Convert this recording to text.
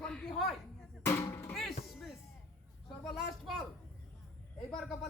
এখন কি হয়? ইস, মিস। সর্বলাস্ট বল। এইবার কপাল।